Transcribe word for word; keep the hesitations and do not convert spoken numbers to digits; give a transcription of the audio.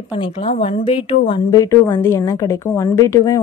பண்ணிக்கலாம். One by two one by two வந்து என்ன கிடைக்கும்? ஒன் பை டூவை.